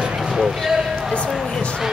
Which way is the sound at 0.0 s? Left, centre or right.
Centre.